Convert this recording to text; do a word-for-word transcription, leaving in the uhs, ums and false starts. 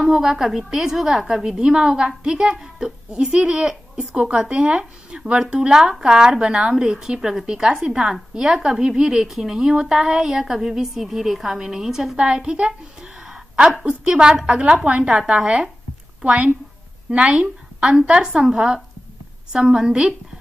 होगा, कभी तेज होगा, कभी धीमा होगा, ठीक है। तो इसीलिए इसको कहते हैं वर्तुलाकार बनाम रेखीय प्रगति का सिद्धांत। यह कभी भी रेखी नहीं होता है, यह कभी भी सीधी रेखा में नहीं चलता है, ठीक है। अब उसके बाद अगला पॉइंट आता है पॉइंट नाइन, अंतर संभव संबंधित।